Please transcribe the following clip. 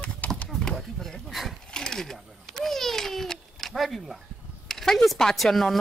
Non qua, ti prego, vieni là però. Vai più là. Fagli spazio al nonno.